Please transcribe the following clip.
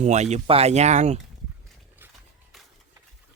ห้วยอยู่ป่ายาง